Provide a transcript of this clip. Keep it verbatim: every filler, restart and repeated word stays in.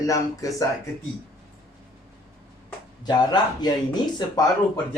Enam ke saat ke T. Jarak yang ini separuh pada.